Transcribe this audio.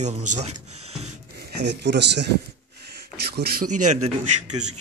Yolumuz var. Evet, burası çukur. Şu ileride bir ışık gözüküyor.